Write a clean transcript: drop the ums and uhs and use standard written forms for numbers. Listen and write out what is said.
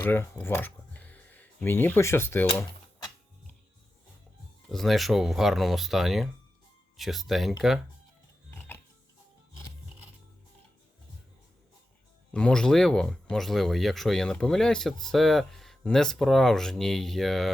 Важко. Мені пощастило. Знайшов в гарному стані. Чистенька. Можливо, якщо я не помиляюся, це не справжній.